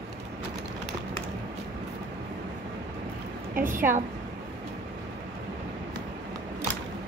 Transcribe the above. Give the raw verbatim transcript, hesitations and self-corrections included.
A shop.